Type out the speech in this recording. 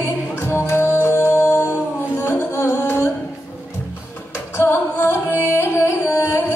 Kanadı, kanlar yere.